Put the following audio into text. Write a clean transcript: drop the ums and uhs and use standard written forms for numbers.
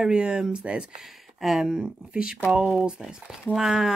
There's fish bowls, there's plants.